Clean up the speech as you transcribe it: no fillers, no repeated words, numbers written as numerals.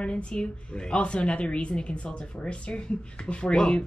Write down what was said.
Run into. Right. Also, another reason to consult a forester before you.